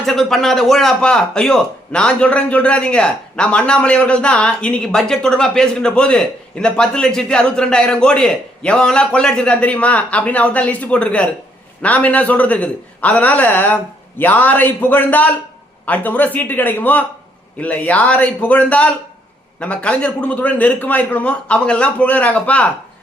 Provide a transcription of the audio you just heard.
அமைச்சர்கள் பண்ணாத ஊழலாப்பா. ஐயோ நான் சொல்றேன்னு சொல்றாதீங்க. நம்ம அண்ணாமலை அவர்கள் தான் இன்னைக்கு பட்ஜெட் தொடர்பாக பேசுகின்ற போது இந்த 10,62,000 கோடி எவன்லாம் கொள்ளடிச்சிருக்கான் தெரியுமா அப்படின்னு அவர் தான் லிஸ்ட் போட்டிருக்காரு. நாம் என்ன சொல்றது இருக்குது? அதனால யாரை புகழ்ந்தால் அடுத்த முறை சீட்டு கிடைக்குமோ, இல்ல யாரை புகழ்ந்தால் நம்ம கலைஞர் குடும்பத்துடன் நெருக்கமா இருக்கணுமோ அவங்க எல்லாம் புகழறாங்கப்பா.